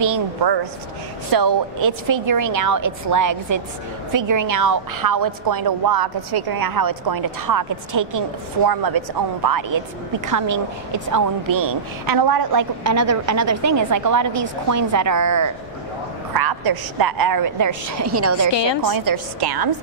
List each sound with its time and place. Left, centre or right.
0.0 s a woman's voice: right
12.8 s a woman's voice: right
16.3 s a woman's voice: right
18.5 s a woman's voice: left
18.9 s a woman's voice: right